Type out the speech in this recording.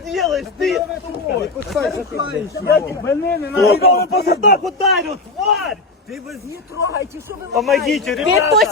Делаешь ты, сука? Сука, он просто так ударил, тварь! Ты не трогайте, что вы Помогите, ребята!